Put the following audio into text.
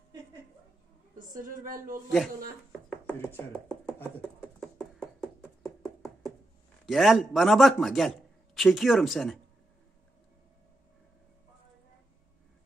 Isırır belli olmaz Gel. ona. Gir içeri. Hadi. Gel bana bakma gel. Çekiyorum seni.